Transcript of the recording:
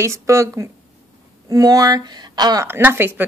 Facebook more. Not Facebook.